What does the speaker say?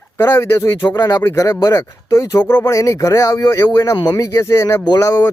કરાવી દેશું એ છોકરાને આપણી ઘરે બરક. તો એ છોકરો પણ એની ઘરે આવ્યો એવું એના મમ્મી કહે છે, એને બોલાવ્યો.